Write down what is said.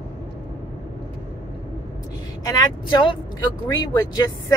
And I don't agree with just